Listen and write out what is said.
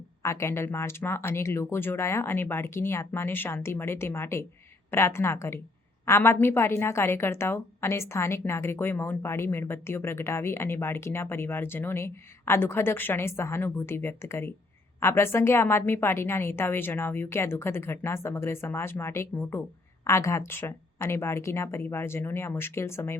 આ કેન્ડલ માર્ચમાં અનેક લોકો જોડાયા અને બાળકીની આત્માને શાંતિ મળે તે માટે પ્રાર્થના કરી. આમ આદમી પાર્ટીના કાર્યકર્તાઓ અને સ્થાનિક નાગરિકોએ મૌન પાળી મીણબત્તીઓ પ્રગટાવી અને બાળકીના પરિવારજનોને આ દુઃખદ ક્ષણે સહાનુભૂતિ વ્યક્ત કરી. આ પ્રસંગે આમ આદમી પાર્ટીના નેતાઓએ જણાવ્યું કે આ દુઃખદ ઘટના સમગ્ર સમાજ માટે એક મોટો આઘાત છે અને બાળકીના પરિવારજનોને આ મુશ્કેલ સમય.